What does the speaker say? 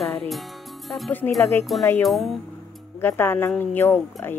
Tapos nilagay ko na yung gata ng nyog.